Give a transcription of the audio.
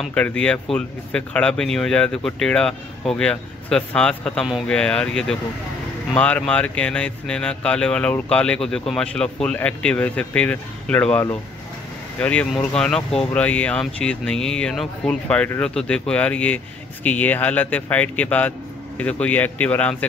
कर दिया है फुल, इससे खड़ा भी नहीं हो जा रहा, देखो टेढ़ा हो गया, इसका सांस ख़त्म हो गया यार। ये देखो मार मार के है ना इसने ना काले वाला, और काले को देखो माशाल्लाह फुल एक्टिव है, इसे फिर लड़वा लो यार। ये मुर्गा ना कोबरा, ये आम चीज़ नहीं है, ये ना फुल फाइटर है। तो देखो यार ये इसकी ये हालत है फाइट के बाद, ये देखो ये एक्टिव आराम से।